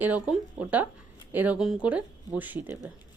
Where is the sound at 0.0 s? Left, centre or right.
Centre.